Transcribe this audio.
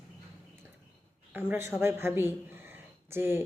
আমরা সবাই ভাবি যে।